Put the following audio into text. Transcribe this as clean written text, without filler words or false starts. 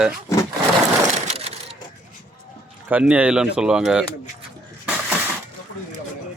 கன்னி ஐலன்னு சொல்லுவாங்க.